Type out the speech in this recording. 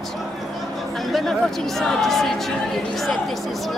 And when I got inside to see Julian, he said this is